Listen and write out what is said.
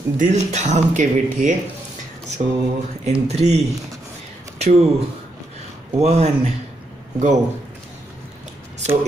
दिल थाम के बैठिए। So in 3, 2, 1 go. So.